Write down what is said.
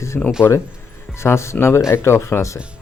উপরে সার্চ নামের একটা অপশন আছে।